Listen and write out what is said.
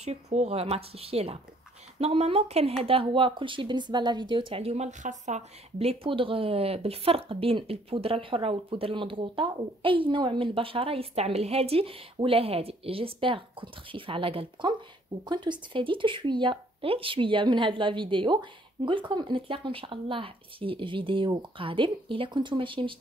Pour matifier la peau. Normalement كان هذا هو كلشي بالنسبة la vidéo تاع اليوم الخاصة ب les poudres، بالفرق بين البودره الحرة والبودره المضغوطه، واي نوع من البشرة يستعمل هذه ولا هذه. J'espère كنت خفيفة على قلبكم وكنتوا استفاديتوا شوية، غير شوية من هاد la vidéo. نقول لكم نتلاقوا ان شاء الله في فيديو قادم. الا كنتم ماشي.